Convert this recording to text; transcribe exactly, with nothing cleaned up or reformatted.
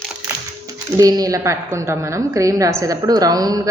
దీన్ని ఇలా పట్టుకుంటాం మనం. క్రీమ్ రాసేటప్పుడు రౌండ్గా.